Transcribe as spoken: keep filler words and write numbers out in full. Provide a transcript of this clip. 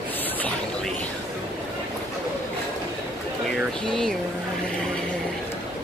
Finally, we're here.